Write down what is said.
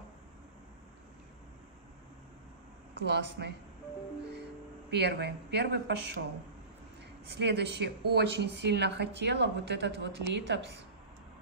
Классный. Первый пошел. Следующий очень сильно хотела вот этот вот Литопс.